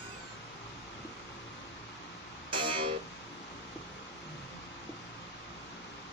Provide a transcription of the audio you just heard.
(no speech)